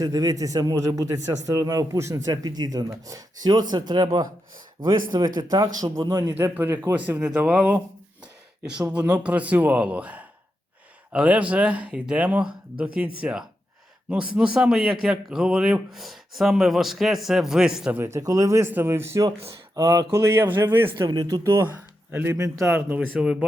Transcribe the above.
Дивитися, може бути ця сторона опущена, ця підідрана. Все це треба виставити так, щоб воно ніде перекосів не давало і щоб воно працювало. Але вже йдемо до кінця. Ну, саме, як я говорив, саме важке — це виставити. Коли виставив все, а коли я вже виставлю, то елементарно, ось ви.